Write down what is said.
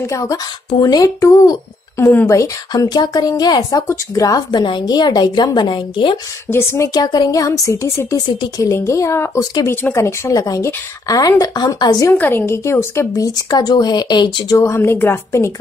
क्या होगा, पुणे टू मुंबई हम क्या करेंगे, ऐसा कुछ ग्राफ बनाएंगे या डायग्राम बनाएंगे जिसमें क्या करेंगे, हम city city city खेलेंगे या उसके बीच में कनेक्शन लगाएंगे एंड हम अज्यूम करेंगे कि उसके बीच का जो है एज जो हमने ग्राफ पे निकाला।